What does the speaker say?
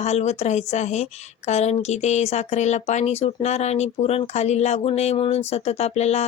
हलवत राहायचं आहे, कारण की ते साखरेला पाणी सुटणार आणि पुरण खाली लागू नये म्हणून सतत आपल्याला.